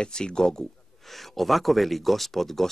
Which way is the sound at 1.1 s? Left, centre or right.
Centre.